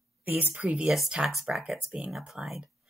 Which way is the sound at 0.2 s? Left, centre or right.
Right.